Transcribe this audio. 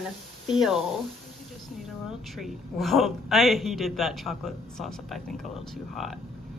Feel. You just need a little treat. Well, I heated that chocolate sauce up, I think, a little too hot.